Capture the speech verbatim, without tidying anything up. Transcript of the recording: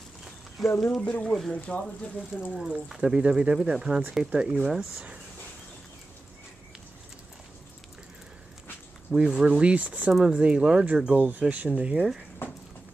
That little bit of wood makes all the difference in the world. w w w dot pondscape dot u s. We've released some of the larger goldfish into here.